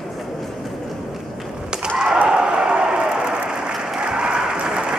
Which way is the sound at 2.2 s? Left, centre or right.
Right.